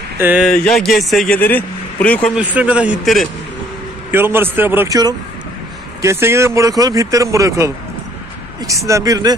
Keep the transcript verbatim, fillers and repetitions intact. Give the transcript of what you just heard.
Ee, ya G S G'leri buraya koymayı düşünüyorum ya da hitleri. Yorumları size bırakıyorum. G S G'leri buraya koyalım, hitleri buraya koyalım. İkisinden birini.